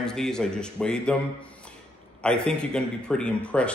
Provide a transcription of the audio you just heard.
These, I just weighed them. I think you're going to be pretty impressed.